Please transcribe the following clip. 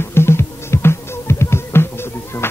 Questa è la competizione.